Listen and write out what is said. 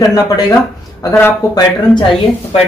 करना पड़ेगा। अगर आपको पैटर्न चाहिए तो।